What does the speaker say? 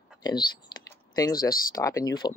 And things that's stopping you from